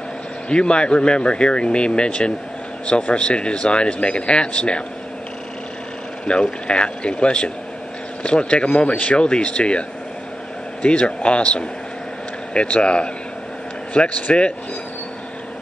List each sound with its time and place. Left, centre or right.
0.5 s speech: centre
6.2 s speech: centre